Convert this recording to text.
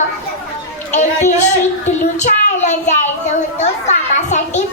एक दिवशी टुलूच्या आईला जायचं होतं कामासाठी.